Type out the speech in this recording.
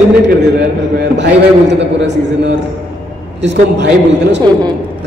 Eliminate कर दिया था यार मेरे को यार, भाई भाई बोलता था पूरा सीजन, और जिसको हम भाई बोलते हैं ना उसको।